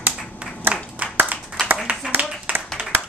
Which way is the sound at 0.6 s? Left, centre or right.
Right.